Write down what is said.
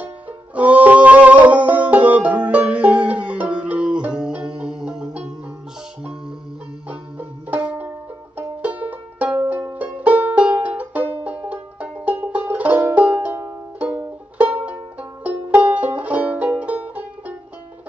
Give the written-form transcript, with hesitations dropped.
All the pretty little horses.